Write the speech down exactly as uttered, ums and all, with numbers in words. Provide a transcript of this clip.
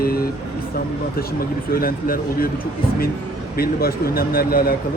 İstanbul'dan taşınma gibi söylentiler oluyor. Birçok ismin belli başlı önlemlerle alakalı.